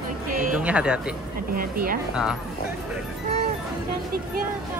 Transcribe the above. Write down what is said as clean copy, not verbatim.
Oke. Hidungnya hati-hati. Hati-hati ya. Ah. Cantik ya.